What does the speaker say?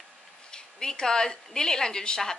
Because dili lang jud siya.